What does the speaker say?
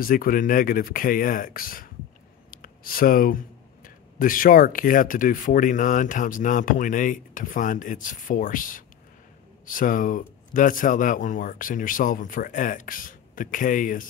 Is equal to negative kx. So the shark, you have to do 49 times 9.8 to find its force. So that's how that one works. And you're solving for x. The k is